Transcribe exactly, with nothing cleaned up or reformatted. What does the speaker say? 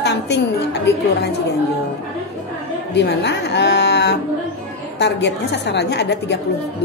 Stunting di Kelurahan Ciganjur, di mana uh, targetnya sasarannya ada tiga puluh.